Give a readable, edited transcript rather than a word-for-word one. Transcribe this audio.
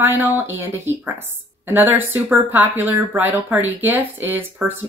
Vinyl and a heat press. Another super popular bridal party gift is